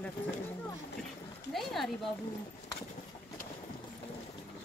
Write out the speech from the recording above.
नहीं आ रही बाबू।